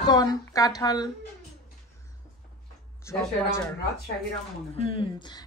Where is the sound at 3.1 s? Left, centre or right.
Centre.